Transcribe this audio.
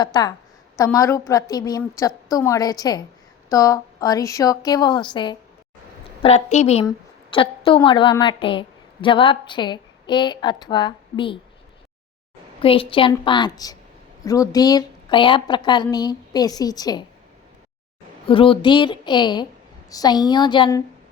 થતાં તમારું પ્રતિબિંબ ચત્તું મળે છે, તો અરીસો કેવો હશે? પ્રતિબિંબ ચત્તું મળવા માટે જવાબ છે એ અથવા બી. ક્વેશ્ચન 5. રુધિર કયા પ્રકારની પેશી છે? રુધિર એ સંયોજન.